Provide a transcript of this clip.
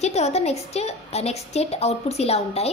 తర్వాత next set outputs ఇలా ఉంటాయి.